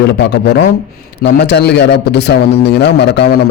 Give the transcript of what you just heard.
பார்க்க போகிறோம். நம்ம சேனலுக்கு யாராவது புதுசாக வந்திருந்தீங்கன்னா மறக்காமல் நம்ம